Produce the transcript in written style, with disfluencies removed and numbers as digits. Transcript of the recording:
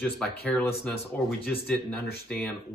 Just by carelessness, or we just didn't understand